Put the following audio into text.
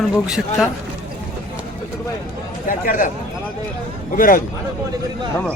बघू शकता. चार चार दात. उभे राहू.